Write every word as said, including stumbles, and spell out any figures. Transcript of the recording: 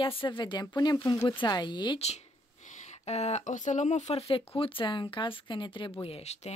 Ia să vedem, punem punguța aici. O să luăm o farfecuță în caz că ne trebuiește.